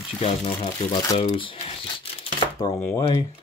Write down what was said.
But you guys know how I feel about those. Just throw them away.